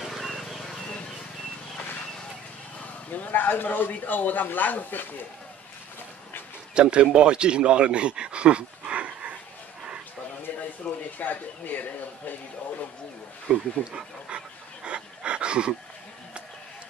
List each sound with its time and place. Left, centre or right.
0.0 s a sound: centre
0.3 s a sound: centre
3.1 s a man's voice: left
6.7 s speech: right
10.8 s speech: left
11.1 s speech: left
13.5 s speech: right
14.9 s dog: right